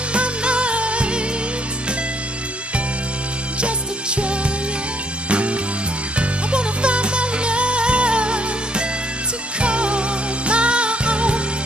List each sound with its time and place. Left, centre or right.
0.1 s music: right
3.6 s music: right